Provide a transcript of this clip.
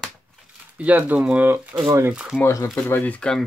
Я думаю, ролик можно подводить к концу.